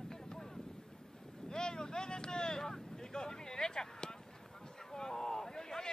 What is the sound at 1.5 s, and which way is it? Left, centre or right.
Wind noise, left.